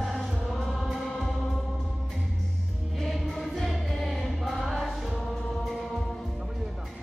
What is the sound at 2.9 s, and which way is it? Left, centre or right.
Choir, centre.